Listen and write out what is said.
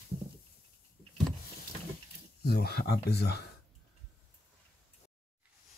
So, ab ist er.